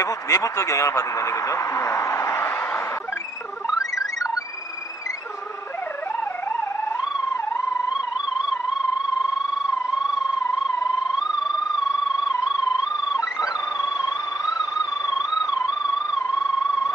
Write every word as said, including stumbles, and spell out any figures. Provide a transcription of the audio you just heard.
외부, 외부 쪽 영향을 받은 거네, 그죠? 네.